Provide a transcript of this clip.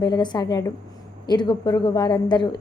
వెలగసాగాడు. ఇరుగు పొరుగు వారందరూ.